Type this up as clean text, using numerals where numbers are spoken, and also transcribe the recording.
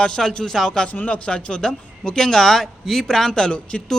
వర్షాలు చూసే అవకాశం ఉందో ఒకసారి చూద్దాం. ముఖ్యంగా ఈ ప్రాంతాలు చిత్తూరు.